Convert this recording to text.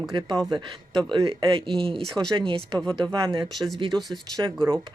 Grypowy i schorzenie jest spowodowane przez wirusy z trzech grup.